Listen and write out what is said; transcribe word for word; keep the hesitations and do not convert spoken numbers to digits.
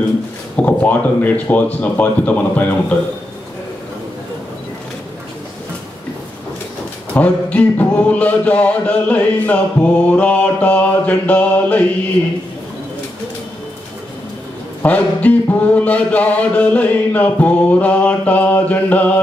ఒక పాటను నేర్చుకోవాల్సిన బాధ్యత మన పైన ఉంటుంది. అగ్గి పూల జాడలైన పోరాట జెండాలై, అగ్గి పూల జాడలైన పోరాట జెండా.